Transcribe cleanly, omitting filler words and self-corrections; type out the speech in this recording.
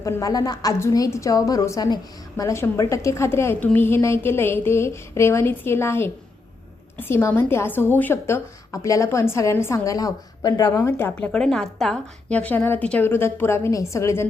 पण मला ना अजूनही तिच्यावर भरोसा नाही. मला 100% खात्री आहे तुम्ही हे नाही केलं आहे, ते रेवानीच केलं आहे. सीमा म्हणते असं होऊ शकतं, आपल्याला पण सगळ्यांना सांगायला हवं. पण रमा म्हणते आपल्याकडे ना आत्ता या क्षणाला तिच्या विरोधात पुरावे नाही. सगळेजण.